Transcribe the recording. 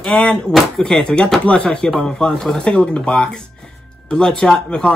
And, okay, so we got the Bloodshot here by McFarlane Toys. Let's take a look in the box. Bloodshot, McFarlane.